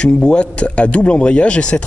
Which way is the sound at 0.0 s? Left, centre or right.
Centre.